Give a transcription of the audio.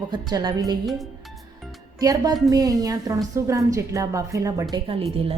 વખત ચલાવી લઈએ. ત્યારબાદ મેં અહીંયા 300 ગ્રામ જેટલા બાફેલા બટેકા લીધેલા.